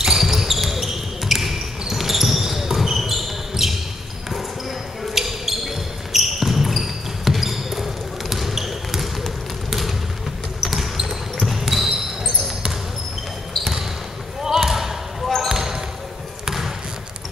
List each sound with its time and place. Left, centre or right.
0.0 s basketball bounce: centre
9.7 s a sound: centre
10.6 s basketball bounce: centre
14.4 s basketball bounce: centre